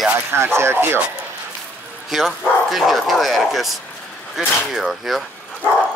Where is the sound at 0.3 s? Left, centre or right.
Right.